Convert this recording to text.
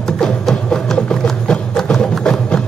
(no speech)